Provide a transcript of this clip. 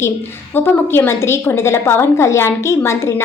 ఉప ముఖ్యమంత్రి కొణిదెల పవన్ కళ్యాణ్కి మంత్రి.